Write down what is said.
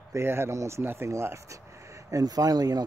They had almost nothing left. And finally, you know,